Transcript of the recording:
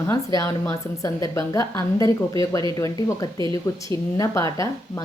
శ్రావణ మాసం సందర్భంగా అందరికీ ఉపయోగపడేటువంటి ఒక తెలుగు చిన్న పాట.